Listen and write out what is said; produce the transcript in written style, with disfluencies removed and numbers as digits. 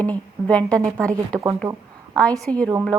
వెంటనే పరిగెట్టుకుంటూ ఐసీయూ రూమ్లో.